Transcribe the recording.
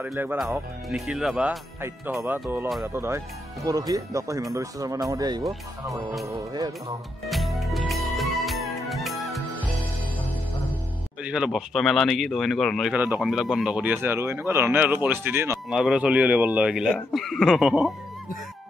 পাৰিলে একবাৰ আহক, নিখিল ৰাভা সাহিত্য সভা, তো লহৰঘাটত হয়। পৰহি ডক্টৰ হিমন্ত বিশ্ব শৰ্মা ডাঙৰীয়া আহিব। তো সেই আৰু ইফালে বস্ত্ৰ মেলা নেকি, তো সেনেকুৱা ধৰণৰ ইফালে দোকানবিলাক বন্ধ কৰি আছে আৰু এনেকুৱা ধৰণে আৰু পৰিস্থিতি। আমাৰ পৰা চলি হ'লে বল্ল এইগিলা।